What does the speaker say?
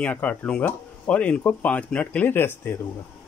काट लूँगा और इनको 5 मिनट के लिए रेस्ट दे दूँगा।